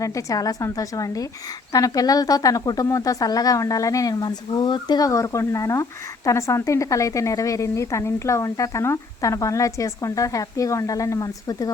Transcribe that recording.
అంటే చాలా సంతోషం అండి. తన పిల్లలతో తన కుటుంబంతో చల్లగా ఉండాలని నేను మనస్ఫూర్తిగా కోరుకుంటున్నాను. తన సొంత ఇంటి కల అయితే నెరవేరింది. తన ఇంట్లో ఉంటా తను తన పనులు చేసుకుంటా హ్యాపీగా ఉండాలని మనస్ఫూర్తిగా.